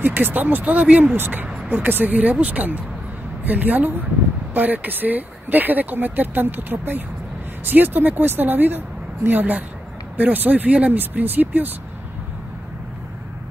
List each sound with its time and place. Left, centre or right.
0.0 s speech: right
1.1 s speech: right